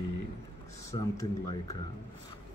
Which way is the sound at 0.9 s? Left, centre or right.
Centre.